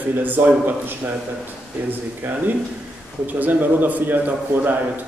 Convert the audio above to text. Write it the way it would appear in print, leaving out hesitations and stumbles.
Zajokat is lehetett érzékelni. Hogyha az ember odafigyelt, akkor rájött,